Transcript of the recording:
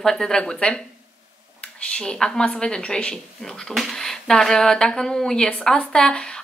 Foarte drăguțe. Și acum să vedem ce-o ieșit, nu știu. Dar dacă nu ies astea,